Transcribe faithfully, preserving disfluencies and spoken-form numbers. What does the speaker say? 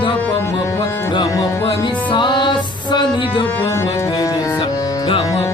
ध प म प ग म प नि सा सा नि ध प म ग रे सा ग म.